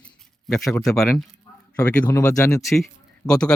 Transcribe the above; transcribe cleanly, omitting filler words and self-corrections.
ব্যবসা করতে পারেন। সবাইকে ধন্যবাদ জানাচ্ছি। গতকাল।